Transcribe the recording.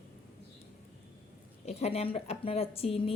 এখানে আপনারা চিনি।